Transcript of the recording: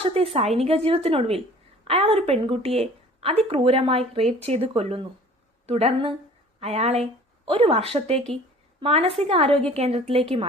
വർഷത്തെ സൈനിക ജീവിതത്തിനൊടുവിൽ അയാൾ ഒരു പെൺകുട്ടിയെ അതിക്രൂരമായി റേപ്പ് ചെയ്ത് കൊല്ലുന്നു. തുടർന്ന് അയാളെ ഒരു വർഷത്തേക്ക് മാനസികാരോഗ്യ കേന്ദ്രത്തിലേക്ക്.